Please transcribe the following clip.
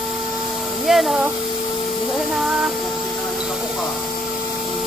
Yan o. Yan na.